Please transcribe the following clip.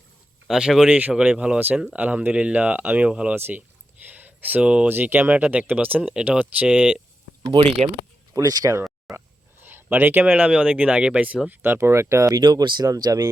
আশা করি সকলেই ভালো আছেন। আলহামদুলিল্লাহ, আমিও ভালো আছি। সো যে ক্যামেরাটা দেখতে পাচ্ছেন, এটা হচ্ছে body cam, police camera. But এই ক্যামেরাটা আমি অনেকদিন আগে পাইছিলাম। তারপর একটা ভিডিও করছিলাম যে আমি।